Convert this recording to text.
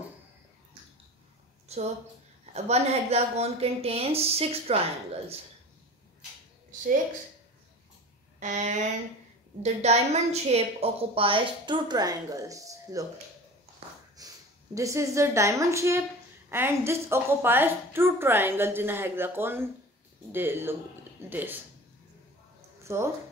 So one hexagon contains 6 triangles. 6, and the diamond shape occupies 2 triangles. Look, this is the diamond shape and this occupies 2 triangles in a hexagon. They look this. So.